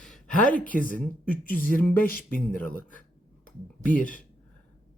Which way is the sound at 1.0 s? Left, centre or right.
Centre.